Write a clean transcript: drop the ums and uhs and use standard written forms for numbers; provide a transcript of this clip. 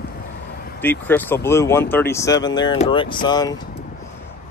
Deep crystal blue 137 there in direct sun.